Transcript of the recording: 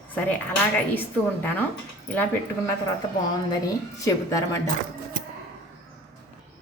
సరే అలాగా ఇస్తూ ఉంటాను. ఇలా పెట్టుకున్న తర్వాత బాగుందని చెబుతారన్నమాట.